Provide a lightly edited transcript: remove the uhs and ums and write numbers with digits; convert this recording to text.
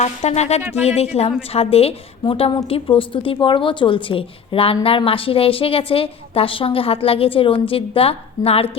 8টা নাগাদ গিয়ে দেখলাম ছাদে মোটামুটি প্রস্তুতি পর্ব চলছে। রান্নার মাসিরা এসে গেছে, তার সঙ্গে হাত লাগিয়েছে রঞ্জিত দা, নারকেল।